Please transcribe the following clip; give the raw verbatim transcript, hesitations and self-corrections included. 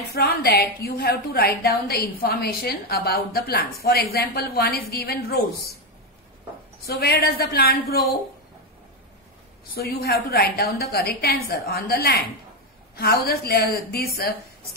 From that you have to write down the information about the plants. For example, one is given rose. So where does the plant grow? So you have to write down the correct answer on the land. How does this uh,